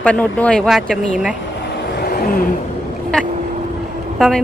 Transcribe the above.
ป้านุชด้วยว่าจะมีไหม ถ้าไม่